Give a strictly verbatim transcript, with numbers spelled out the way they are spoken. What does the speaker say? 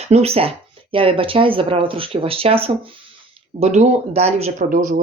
Ну все, я вибачаюсь, забрала трошки у вас часу. Буду далі вже продовжувати.